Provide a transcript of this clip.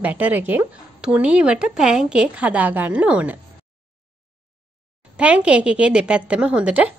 Batter එකෙන් තුනීවට පෑන් cake හදාගන්න ඕන. පෑන් කේක් එකේ දෙපැත්තම හොඳට